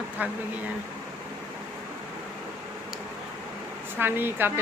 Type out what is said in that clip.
থাকবে কি জানি। সানি কাপে।